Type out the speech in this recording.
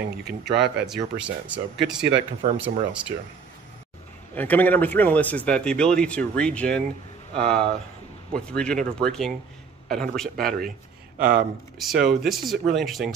You can drive at 0%. So good to see that confirmed somewhere else too. And coming at number 3 on the list is that the ability to regen with regenerative braking at 100% battery. So this is really interesting.